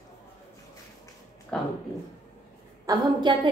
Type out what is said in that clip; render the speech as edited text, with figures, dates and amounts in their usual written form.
Counting. अब हम क्या करें?